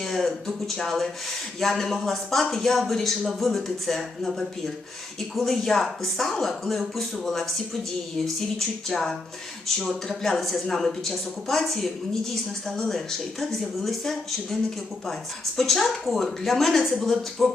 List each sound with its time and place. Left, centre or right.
0.0 s speech: centre